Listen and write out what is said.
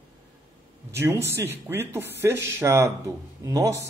De um circuito fechado. Nossa.